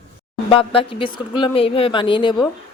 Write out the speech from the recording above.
বাদ বাকি বিস্কুটগুলো আমি এইভাবে বানিয়ে নেব।